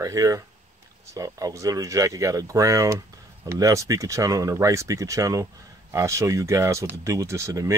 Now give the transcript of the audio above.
Right here, so auxiliary jack, you got a ground, a left speaker channel, and a right speaker channel. I'll show you guys what to do with this in a minute.